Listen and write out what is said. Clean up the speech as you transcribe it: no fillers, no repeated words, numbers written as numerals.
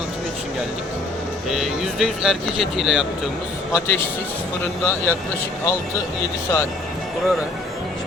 Tanıtımı için geldik. %100 erkeç etiyle yaptığımız ateşsiz fırında yaklaşık 6-7 saat durarak.